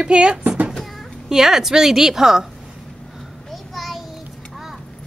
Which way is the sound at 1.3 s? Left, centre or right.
Centre.